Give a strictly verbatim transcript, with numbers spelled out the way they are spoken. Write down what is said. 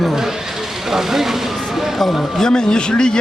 Al bunu. Yemeğin yeşilliği.